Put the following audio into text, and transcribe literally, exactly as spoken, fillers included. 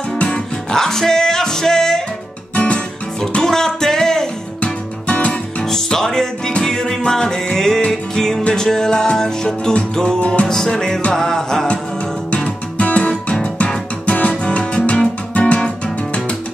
Asce, asce, fortuna a te. Storie di chi rimane e chi invece lascia tutto e se ne va.